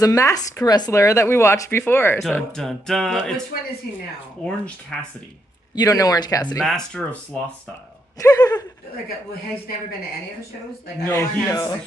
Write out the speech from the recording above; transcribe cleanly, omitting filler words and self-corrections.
The masked wrestler that we watched before. So. Dun, dun, dun. Which one is he now? Orange Cassidy. You don't know Orange Cassidy. Master of Sloth Style. Like, he's never been to any of the shows? Like, No, he's